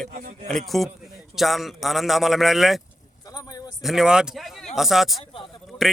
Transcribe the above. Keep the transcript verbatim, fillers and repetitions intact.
आणि खूप छान आनंद आम्हाला मिळालेला आहे. धन्यवाद. असाच. ट्रेक.